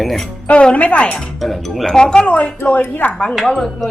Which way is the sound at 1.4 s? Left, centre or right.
Centre.